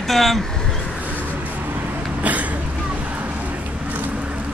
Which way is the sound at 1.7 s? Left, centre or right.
Right.